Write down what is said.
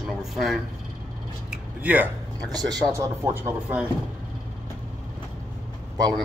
Over Fame. But yeah, like I said, shouts out to Fortune Over Fame. Follow them.